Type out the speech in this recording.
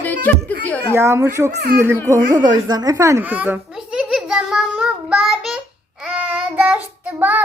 Çok kızıyorum. Yağmur çok sinirli bu konuda da o yüzden. Efendim kızım. Bir şey diyeceğim ama Barbie daştı.